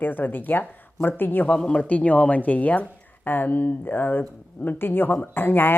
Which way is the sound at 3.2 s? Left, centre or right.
Left.